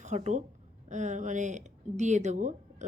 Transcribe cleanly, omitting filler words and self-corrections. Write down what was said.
Photo মানে দিয়ে দেবো।